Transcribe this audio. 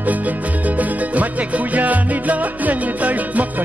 Mate kuyanila ñañitay.